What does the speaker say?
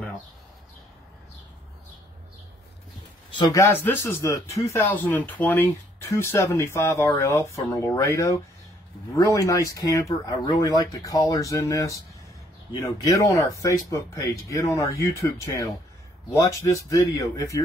Out. So guys, this is the 2020 275 RL from Laredo. Really nice camper. I really like the colors in this. You know, get on our Facebook page, get on our YouTube channel, watch this video. If you're